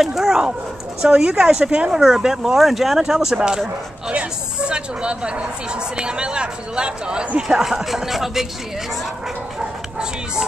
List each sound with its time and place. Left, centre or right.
0.0 s speech: centre
2.0 s speech: centre
4.1 s speech: centre
9.6 s dog: centre